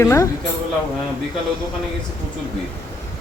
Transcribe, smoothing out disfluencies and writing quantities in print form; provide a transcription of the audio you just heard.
না? বিকালবেলা, হ্যাঁ, বিকালেও দোকানে গেছি, প্রচুর ভিড়।